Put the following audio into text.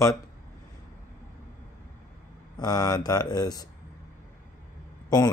But that is boneless.